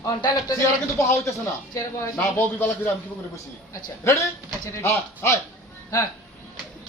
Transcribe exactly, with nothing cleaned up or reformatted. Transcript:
On ডায়লগটা। চেহারা কিন্তু বহা হইতেছে না। চেহারা বহা। না, বউ বিবালা করে আমি কি করে বসি। আচ্ছা। রেডি? আচ্ছা, ready। হ্যাঁ, হাই। হ্যাঁ।